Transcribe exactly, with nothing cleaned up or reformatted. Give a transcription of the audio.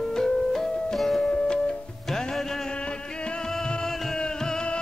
रह रह के आ रहा।